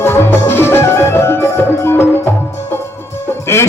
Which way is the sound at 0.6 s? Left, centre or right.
Left.